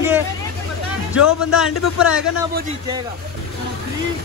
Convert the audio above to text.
जो बंदा एंड पे ऊपर आएगा ना वो जीत जाएगा।